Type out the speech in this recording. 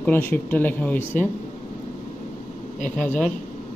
কোরআন শরীফটা লেখা হয়েছে 1000।